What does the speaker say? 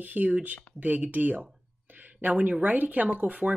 Huge big deal. Now, when you write a chemical formula,